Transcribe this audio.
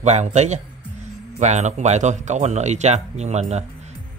Vàng một tí nha. Vàng nó cũng vậy thôi, cấu hình nó y chang nhưng mình.